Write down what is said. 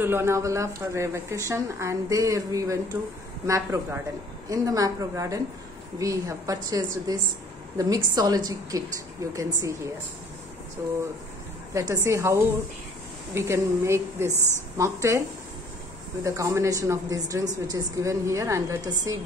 Lonavala for a vacation, and there we went to Mapro Garden. In the Mapro Garden, we have purchased this, the mixology kit you can see here. So let us see how we can make this mocktail with the combination of these drinks which is given here, and let us see